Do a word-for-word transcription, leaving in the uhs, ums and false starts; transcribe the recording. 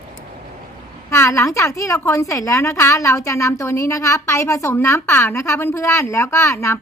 ค่ะหลังจากที่เราคนเสร็จแล้วนะคะ เราจะนำตัวนี้นะคะ ไปผสมน้ำเปล่านะคะเพื่อนๆ แล้วก็นำ